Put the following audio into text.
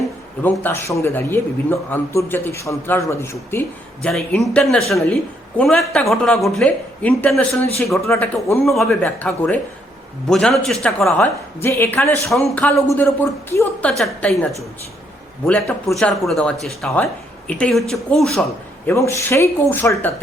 এবং তার সঙ্গে দাঁড়িয়ে বিভিন্ন আন্তর্জাতিক সন্ত্রাসবাদী শক্তি, যারা ইন্টারন্যাশনালি কোনো একটা ঘটনা ঘটলে ইন্টারন্যাশনালি সেই ঘটনাটাকে অন্যভাবে ব্যাখ্যা করে বোঝানোর চেষ্টা করা হয় যে এখানে সংখ্যালঘুদের ওপর কী অত্যাচারটাই না চলছে বলে একটা প্রচার করে দেওয়ার চেষ্টা হয়। এটাই হচ্ছে কৌশল এবং সেই কৌশলটাতে।